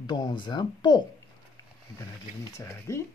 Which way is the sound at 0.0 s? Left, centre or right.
Centre.